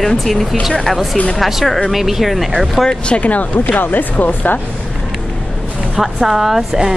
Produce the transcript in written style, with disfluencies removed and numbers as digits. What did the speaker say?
I don't see you in the future, I will see you in the pasture, or maybe here in the airport, checking out, look at all this cool stuff. Hot sauce and